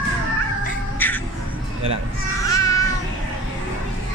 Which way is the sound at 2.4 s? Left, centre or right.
Centre.